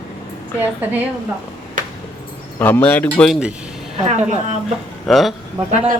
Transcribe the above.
చేస్తూనే ఉందాం. అమ్మాయి ఆడికి పోయింది? ఆ? బట్టలు.